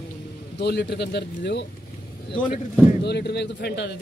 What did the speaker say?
2 litre के अंदर दे दो। 2 लीटर। 2 लीटर में एक तो फैंटा दे।